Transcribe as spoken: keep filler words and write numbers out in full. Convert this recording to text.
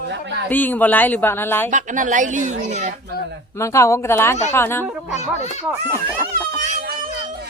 ลิงบ่ไล่หรือบักนั้นไล่ บักอันนั้นไล่ลิงนี่นะ มันเข้าของตารางกับข้าวน้ำ บ่ได้ก็